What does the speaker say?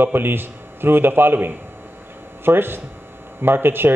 Police through the following. First, market share.